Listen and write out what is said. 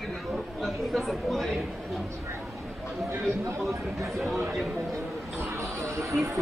La fruta se pudre. No puedo estar todo el tiempo.